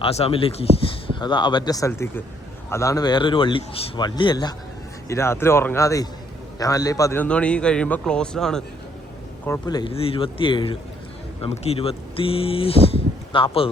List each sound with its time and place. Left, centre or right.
0.0 s a man's voice: left; by 8.6 s centre
9.5 s speech: centre